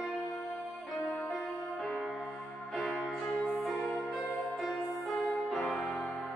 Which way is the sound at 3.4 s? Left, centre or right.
Centre.